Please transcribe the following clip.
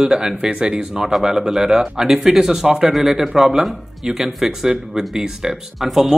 And Face ID is not available error. And if it is a software related problem, you can fix it with these steps. And for more